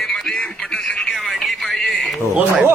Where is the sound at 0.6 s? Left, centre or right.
Centre.